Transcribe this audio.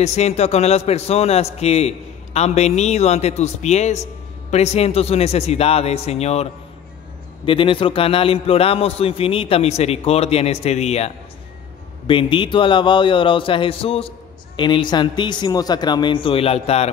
Presento a cada una de las personas que han venido ante tus pies, presento sus necesidades, Señor. Desde nuestro canal imploramos tu infinita misericordia en este día. Bendito, alabado y adorado sea Jesús en el Santísimo Sacramento del altar.